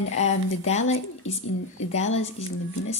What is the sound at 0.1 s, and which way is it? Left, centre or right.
Speech, centre.